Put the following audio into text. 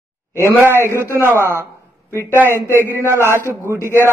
ఏమ్రా ఎగురుతున్నావా? పిట్ట ఎంత ఎగిరినా లాస్ట్ గూటికే.